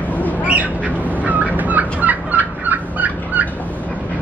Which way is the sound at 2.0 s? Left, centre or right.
Right.